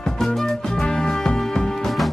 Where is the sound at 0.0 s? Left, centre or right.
Centre.